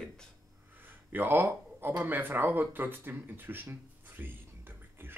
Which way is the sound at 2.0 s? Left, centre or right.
Right.